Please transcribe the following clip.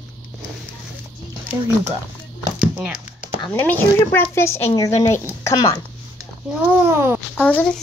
Here you go. Now, I'm gonna make you your breakfast and you're gonna eat. Come on. No. Elizabeth.